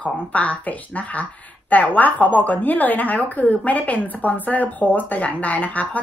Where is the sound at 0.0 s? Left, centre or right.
Left.